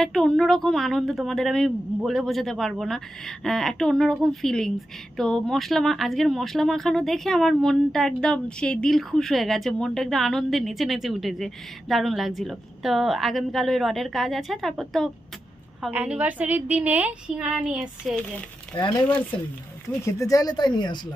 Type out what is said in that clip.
একটা অন্যরকম আনন্দ, তোমাদের আমি বলে বোঝাতে পারবো না, একটা অন্যরকম ফিলিংস। তো আজকের মশলা মাখানো দেখে আমার মনটা একদম সেই দিল খুশ হয়ে গেছে, মনটা একদম আনন্দে নেচে নেচে উঠেছে, দারুণ লাগছিল। তো আগামীকাল ওই রডের কাজ আছে, তারপর তো অ্যানিভার্সারির দিনে সিঙ্গারা নিয়ে এসছে। এই যে অ্যানিভার্সারি, তুমি খেতে চাইলে তাই নিয়ে আসলাম।